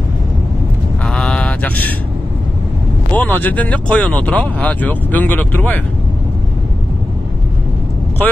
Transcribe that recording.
Жакшы. О, мына жерде эмне, коён отурабы? А, жок, дөңгөлөк турбайбы.